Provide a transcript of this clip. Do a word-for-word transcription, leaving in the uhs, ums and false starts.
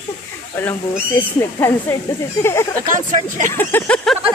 Walang boses. Nag-concert to si Sir. Nag-concert siya.